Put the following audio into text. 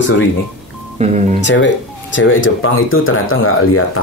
Suri ini. Cewek cewek Jepang itu ternyata nggak lihat.